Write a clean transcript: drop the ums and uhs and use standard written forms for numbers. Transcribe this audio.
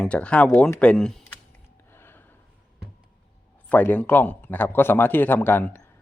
จาก 5 โวลต์เป็น ไฟเลี้ยงกล้องนะครับ ก็สามารถที่จะทำการ